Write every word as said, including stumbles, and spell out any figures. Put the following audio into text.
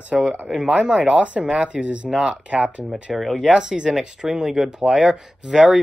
So in my mind, Auston Matthews is not captain material. Yes, he's an extremely good player, very,